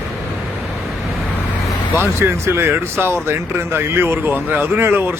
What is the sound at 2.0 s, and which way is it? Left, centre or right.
Speech, right.